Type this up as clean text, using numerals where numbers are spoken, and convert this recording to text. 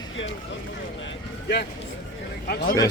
Gel.